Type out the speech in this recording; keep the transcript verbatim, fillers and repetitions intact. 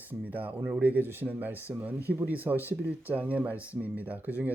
있습니다. 오늘 우리에게 주시는 말씀은 히브리서 십일 장의 말씀입니다. 그 중에